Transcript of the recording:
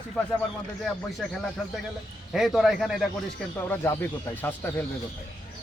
চিপা চাপার মধ্যে যে বৈশা খেলা খেলতে গেলে, হেই তোরা এখানে এটা করিস, কিন্তু ওরা যাবে কোথায়, শ্বাসটা ফেলবে কোথায়?